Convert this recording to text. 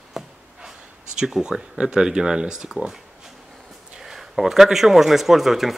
С чекухой. Это оригинальное стекло. Вот. Как еще можно использовать